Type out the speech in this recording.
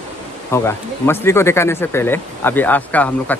होगा। मछली को दिखाने से पहले अभी आज का हम लोग का।